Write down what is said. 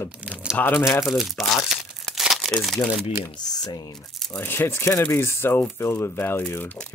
The bottom half of this box is going to be insane. Like, it's going to be so filled with value.